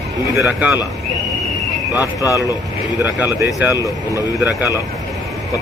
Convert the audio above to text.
వివిధ రకాల రాష్ట్రాలలో, వివిధ రకాల దేశాల్లో ఉన్న వివిధ రకాల.